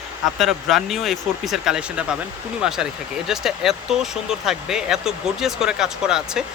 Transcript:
আপনারা brand new এই 4 পিসের কালেকশনটা পাবেন পূর্ণিমা শাড়ি থেকে। এই ড্রেসটা এত সুন্দর থাকবে, এত গর্জিয়াস করে কাজ করা আছে।